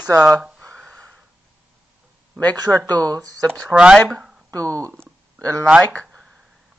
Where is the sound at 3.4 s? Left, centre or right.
Centre.